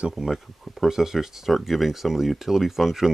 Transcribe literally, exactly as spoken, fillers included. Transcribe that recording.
Simple microprocessors to start giving some of the utility functions.